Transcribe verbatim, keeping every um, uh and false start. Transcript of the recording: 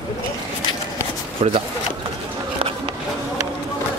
これだ。